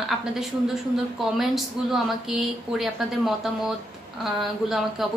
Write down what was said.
আপনাদের সুন্দর সুন্দর কমেন্টসগুলো আমাকে করে আপনাদের মতামতগুলো আমাকে।